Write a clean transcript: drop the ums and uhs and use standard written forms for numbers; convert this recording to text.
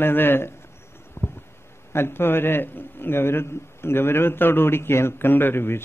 ഇത് അല്പം ഒരു ഗൗരവത്തോടുകൂടി കേൾക്കേണ്ട ഒരു വിഷയം.